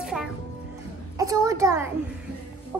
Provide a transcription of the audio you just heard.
It's all done.